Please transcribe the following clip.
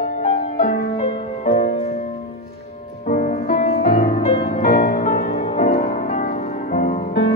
(no speech)